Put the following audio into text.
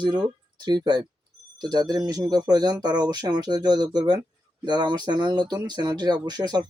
035। তো যাদের মেশিনগুলো প্রয়োজন তারা অবশ্যই আমার সাথে যোগাযোগ করবেন। যারা আমার চ্যানেল নতুন, চ্যানেলটি অবশ্যই।